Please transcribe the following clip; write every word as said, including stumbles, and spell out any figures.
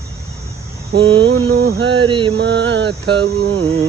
હું હરિમાં થવું.